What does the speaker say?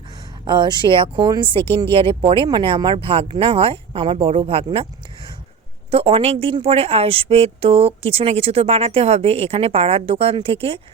সে এখন সেকেন্ড ইয়ারে পড়ে, মানে আমার ভাগনা হয়, আমার বড় ভাগনা। তো অনেক দিন পরে আসবে, তো কিছু না কিছু তো বানাতে হবে। এখানে পাড়ার দোকান থেকে।